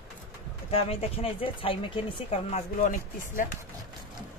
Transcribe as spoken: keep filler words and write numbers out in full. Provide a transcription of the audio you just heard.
এটা আমি দেখেন এই যে ছাই মেখে নিছি, কারণ মাছগুলো অনেক পিছলা।